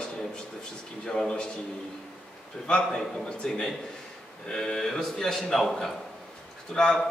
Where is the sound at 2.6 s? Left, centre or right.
Centre.